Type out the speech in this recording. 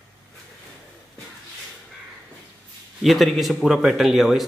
ये तरीके से पूरा पैटर्न लिया हुआ है।